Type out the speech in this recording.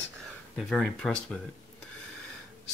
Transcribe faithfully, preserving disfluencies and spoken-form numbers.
They're very impressed with it.